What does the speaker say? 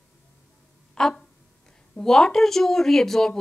अब वाटर जो रीअब्जॉर्ब।